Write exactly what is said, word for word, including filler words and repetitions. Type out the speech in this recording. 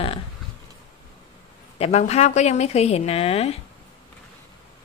แต่บางภาพก็ยังไม่เคยเห็นนะ